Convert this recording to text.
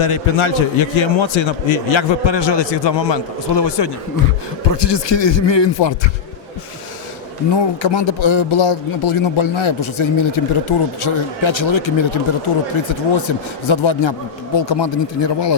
Серії пенальті, які емоції і як ви пережили ці два моменти, особливо сьогодні? Практически имею инфаркт. Но команда была наполовину больная, потому что все имели температуру, пять человек имели температуру 38 за 2 дня. Пол команды не тренировала.